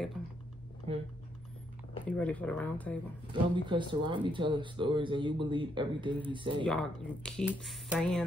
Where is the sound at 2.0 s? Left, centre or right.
Centre.